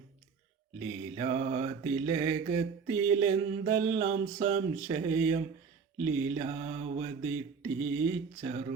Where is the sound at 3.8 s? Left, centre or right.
Right.